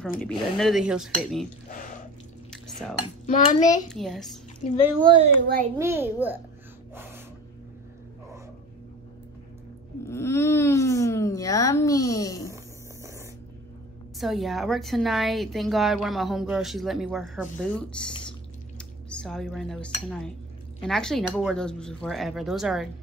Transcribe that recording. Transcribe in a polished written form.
For me to be there. None of the heels fit me. So, Mommy? Yes. You've been worried like me. Look. Mmm, yummy. So yeah, I work tonight. Thank God one of my homegirls, she's let me wear her boots. So I'll be wearing those tonight. And I actually never wore those boots before ever. Those are